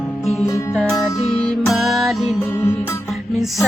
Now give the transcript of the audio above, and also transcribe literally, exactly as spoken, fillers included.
Kita di madinig minsan.